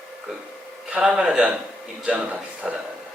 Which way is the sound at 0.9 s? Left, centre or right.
Centre.